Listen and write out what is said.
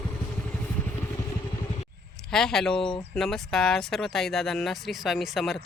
हाय, hello, नमस्कार सर्व ताईदादांना श्री स्वामी समर्थ.